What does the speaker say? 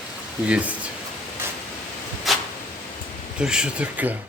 Есть. Так що таке.